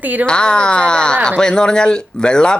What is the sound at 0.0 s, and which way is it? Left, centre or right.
Speech, right.